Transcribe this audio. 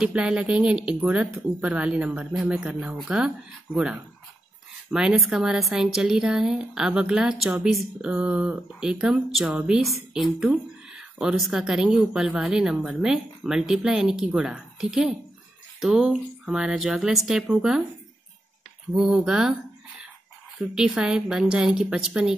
Multiply लगेंगे, गुणित ऊपर वाले नंबर में हमें करना होगा गुणा। माइनस का हमारा साइन चल ही रहा है। अब अगला 24 एकम 24 इंटू और उसका करेंगे ऊपर वाले नंबर में मल्टीप्लाई यानी कि गुणा। ठीक है, तो हमारा जो अगला स्टेप होगा वो होगा 55 बन जाए यानी कि 55।